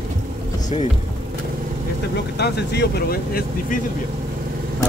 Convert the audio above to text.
Sí. Este bloque tan sencillo, pero es difícil, viejo.